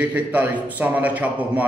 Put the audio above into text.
հեկտարի սահմանաչափով։